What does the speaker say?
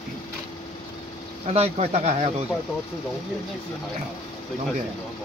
那一块大概还要多久？一块都是农田，其实还好。农田。